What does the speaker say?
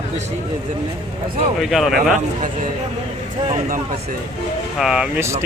বেশি, এর জন্য। ওই কারণে না? দাম খাইছে, কম দাম পাইছে। হ্যাঁ, মিষ্টি।